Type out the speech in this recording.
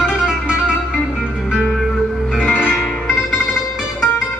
(no speech)